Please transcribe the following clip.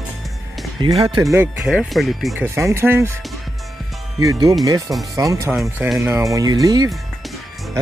You have to look carefully because sometimes you do miss them sometimes, and when you leave,